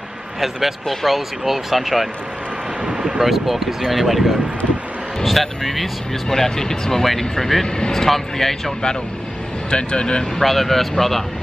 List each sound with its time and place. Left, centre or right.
0.4 s speech: centre
3.2 s speech: centre
9.7 s speech: left
10.4 s speech: centre